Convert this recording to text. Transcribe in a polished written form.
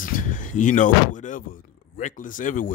You know, whatever. Reckless everywhere.